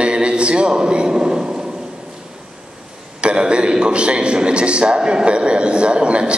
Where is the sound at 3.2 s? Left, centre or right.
Right.